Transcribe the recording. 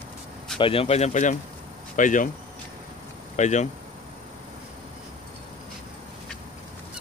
Пойдем, пойдем, пойдем. Пойдем. Пойдем.